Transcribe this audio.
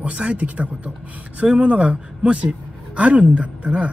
抑えてきたこと、そういうものがもしあるんだったら、